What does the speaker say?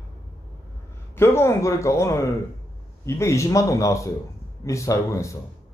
결국은 그러니까 오늘 220만 동 나왔어요. 미스 사이공에서.